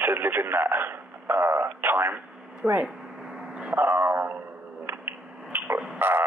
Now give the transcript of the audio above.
To live in that time. Right.